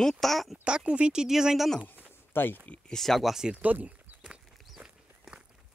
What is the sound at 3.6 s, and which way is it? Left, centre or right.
Speech, right.